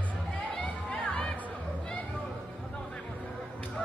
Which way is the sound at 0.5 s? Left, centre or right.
Centre.